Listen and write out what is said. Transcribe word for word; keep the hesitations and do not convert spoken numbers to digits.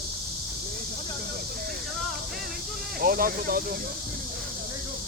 어, 나줘, 나줘.